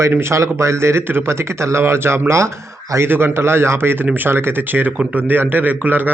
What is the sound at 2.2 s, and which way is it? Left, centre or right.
Speech, right.